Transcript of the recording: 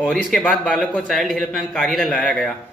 और इसके बाद बालक को चाइल्ड हेल्पलाइन कार्यालय लाया गया।